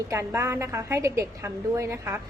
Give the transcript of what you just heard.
การบ้านนะคะ ให้เด็กๆทำด้วยนะคะ